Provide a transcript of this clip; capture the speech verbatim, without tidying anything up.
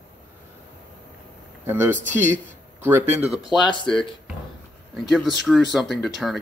And those teeth grip into the plastic and give the screw something to turn.